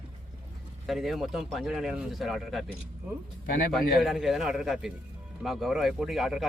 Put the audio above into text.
Sir, ఇదేమో మొత్తం పనిచేయడానికి ఉంది sir order copy. పని చేయడానికి లేదని ఆర్డర్ కాపీ ఇది. మా గౌరవ high court order copy.